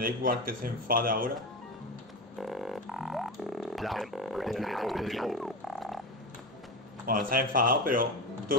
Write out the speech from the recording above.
Da igual que se enfade ahora. Bueno, se ha enfadado, pero